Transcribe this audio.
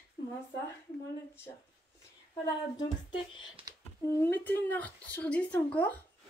Moi ça, moi le t-shirt. Voilà, donc c'était... Mettez une note sur 10 encore.